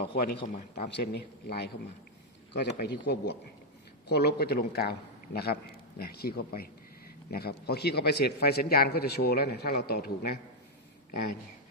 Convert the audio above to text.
ขั้วนี้เข้ามาตามเส้นนี้ลายเข้ามา ก็จะไปที่ขั้วบวก ขั้วลบก็จะลงกาวนะครับนะคลิกเข้าไป นะครับ พอคลิกเข้าไปเสร็จไฟสัญญาณก็จะโชว์แล้วนะถ้าเราต่อถูกนะ